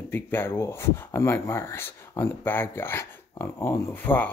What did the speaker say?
Big Bad Wolf. I'm Mike Myers. I'm the bad guy. I'm on the prowl.